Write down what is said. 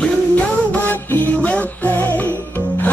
You know what he will say.